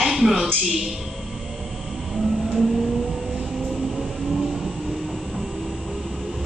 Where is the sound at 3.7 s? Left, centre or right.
Centre.